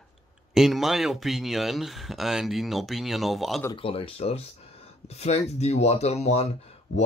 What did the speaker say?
In my opinion, and in opinion of other collectors, Frank D. Waterman